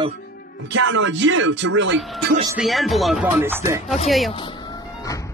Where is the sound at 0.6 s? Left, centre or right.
Right.